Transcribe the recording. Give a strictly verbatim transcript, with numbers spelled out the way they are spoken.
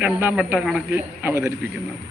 രണ്ടാം വട്ട കണക്ക് അവതരിപ്പിക്കുന്നത്.